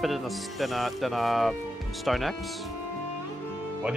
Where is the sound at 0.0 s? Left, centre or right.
Centre.